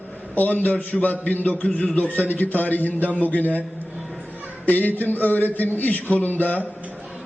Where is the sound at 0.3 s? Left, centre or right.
Left.